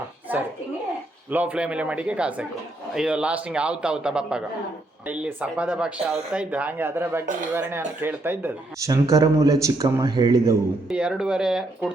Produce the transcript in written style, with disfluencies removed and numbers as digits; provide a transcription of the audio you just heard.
ಸರಿ, ಲೋ ಫ್ಲೇಮಲ್ಲಿ ಮಡಿಗೆ ಕಾಸಕ್ಕು. ಇದು ಲಾಸ್ಟಿಂಗ್ ಆವ್ತಾ ಆವ್ತಾ ಬಪ್ಪಾಗ. ಇಲ್ಲಿ ಸಪ್ಪದ ಪಕ್ಷ ಆವ್ತಾ ಇದ್ದು ಹಾಗೆ ಅದರ ಬಗ್ಗೆ ವಿವರಣೆಯನ್ನು ಕೇಳ್ತಾ ಇದ್ದದ್ದು. ಶಂಕರಮೂಲೆ ಚಿಕ್ಕಮ್ಮ ಹೇಳಿದವು. 2.5.